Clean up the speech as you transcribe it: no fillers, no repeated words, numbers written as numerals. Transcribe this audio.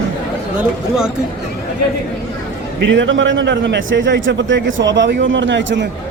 എന്നാലും ഒരു വാക്ക്. വിനീതേട്ടൻ പറയുന്നുണ്ടായിരുന്നു മെസ്സേജ് അയച്ചപ്പോഴത്തേക്ക് സ്വാഭാവികമെന്ന് പറഞ്ഞ അയച്ചെന്ന്.